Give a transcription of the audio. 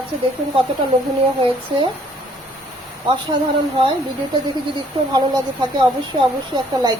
দেখুন কতটা লোভনীয় হয়েছে, অসাধারণ হয়। ভিডিওটা দেখে যদি একটু ভালো লাগে থাকে অবশ্যই অবশ্যই একটা লাইক।